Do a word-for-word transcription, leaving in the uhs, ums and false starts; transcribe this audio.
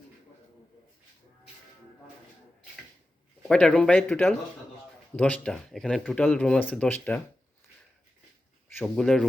কয়টা রুম ভাই টোটাল? দশটা। এখানে টোটাল রুম আছে দশটা, সবগুলো।